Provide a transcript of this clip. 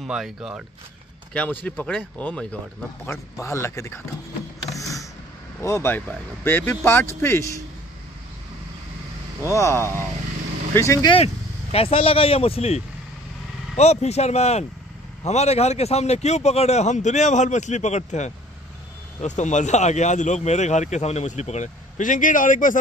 My God, क्या मछली पकड़े। ओ my God, मैं पकड़ बाहर ला के दिखाता हूँ। ओ bye bye, baby part fish. वाह फिशिंग गेट, कैसा लगा ये मछली? ओ फिशरमैन, हमारे घर के सामने क्यों पकड़ रहे हो? हम दुनिया भर मछली पकड़ते हैं। दोस्तों मज़ा आ गया, आज लोग मेरे घर के सामने मछली पकड़े। फिशिंग किट और एक बार।